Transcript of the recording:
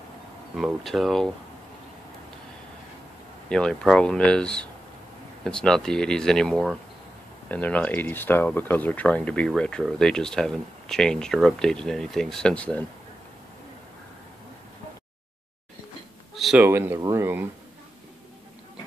Motel. The only problem is it's not the 80s anymore, and they're not 80s style because they're trying to be retro. They just haven't changed or updated anything since then. So in the room,